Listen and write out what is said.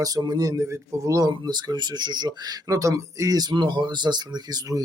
Мені не відповіло, не скажу, що. Ну, там є много засланих із других.